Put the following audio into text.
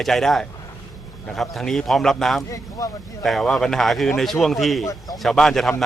ใจได้ นะครับทางนี้พร้อมรับน้ำ แต่ว่าปัญหาคือในช่วงที่ชาวบ้านจะทำ